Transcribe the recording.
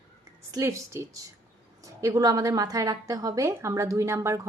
Slip stitch. এগুলো আমাদের মাথায় রাখতে হবে। আমরা 2 নাম্বার।